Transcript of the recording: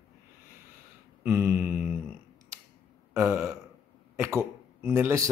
Ecco, nell'essere